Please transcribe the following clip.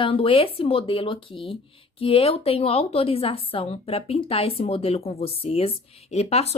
Esse modelo aqui, que eu tenho autorização para pintar esse modelo com vocês. Ele passou.